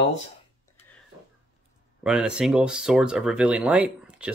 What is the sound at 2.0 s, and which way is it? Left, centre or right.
Speech, centre.